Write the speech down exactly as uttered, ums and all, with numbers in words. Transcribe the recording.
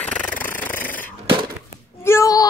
No!